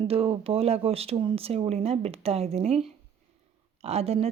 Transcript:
ಒಂದು ಬೌಲಾಗುವಷ್ಟು ಹುಣಸೆ ಹುಳಿನ ಬಿಡ್ತಾಯಿದ್ದೀನಿ. ಅದನ್ನು.